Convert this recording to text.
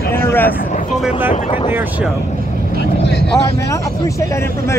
Interesting. Fully electric at the air show. All right, man, I appreciate that information.